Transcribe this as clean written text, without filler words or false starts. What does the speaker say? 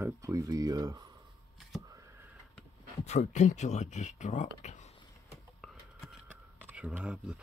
Hopefully the Potential I just dropped survived the